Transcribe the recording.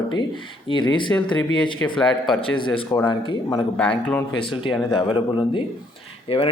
కాబట్టి ఈ resale 3 BHK flat purchase చేసుకోవడానికి మనకు bank loan facility అనేది అవైలబుల్ ఉంది. ఏమైనా.